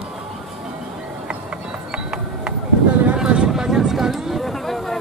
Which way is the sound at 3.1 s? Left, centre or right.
Right.